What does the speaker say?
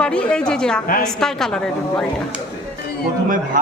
বাড়ি এই যে স্কাই কালারের বাড়িটা। প্রথমে।